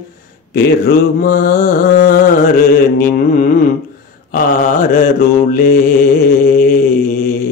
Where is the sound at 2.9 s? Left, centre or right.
Left.